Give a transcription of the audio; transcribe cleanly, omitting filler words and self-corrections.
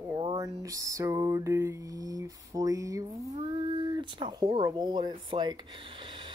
Orange soda flavor. It's not horrible, but it's like,